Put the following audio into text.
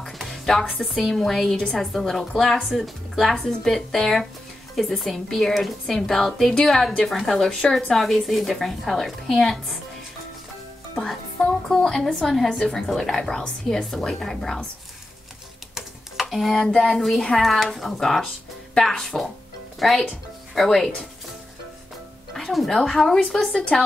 Doc's the same way. He just has the little glasses bit there. He has the same beard, same belt. They do have different color shirts, obviously, different color pants. But so cool. And this one has different colored eyebrows. He has the white eyebrows. And then we have, oh gosh, Bashful, right? Or wait, I don't know. How are we supposed to tell?